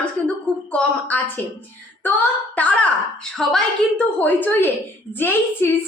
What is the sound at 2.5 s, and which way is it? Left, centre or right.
Speech, centre.